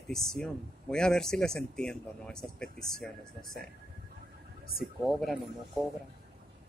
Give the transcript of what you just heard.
Petición. Voy a ver si les entiendo, ¿no? Esas peticiones, no sé. Si cobran o no cobran.